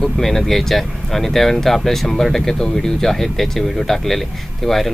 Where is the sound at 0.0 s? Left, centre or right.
Centre.